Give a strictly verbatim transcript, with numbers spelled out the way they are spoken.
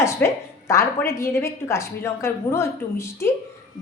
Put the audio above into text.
আসবে, তারপরে দিয়ে দেবে একটু কাশ্মীরি লঙ্কার গুঁড়ো, একটু মিষ্টি।